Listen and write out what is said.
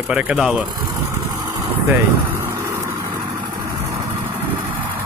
Перекидало цей.